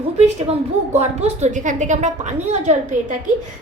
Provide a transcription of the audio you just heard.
ভূপৃষ্ঠ এবং ভূগর্ভস্থ যেখান থেকে আমরা পানীয় জল পেয়ে থাকি।